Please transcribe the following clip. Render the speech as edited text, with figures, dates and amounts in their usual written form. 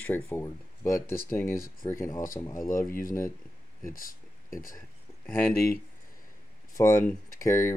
Straightforward, but this thing is freaking awesome. I love using it. It's handy, fun to carry.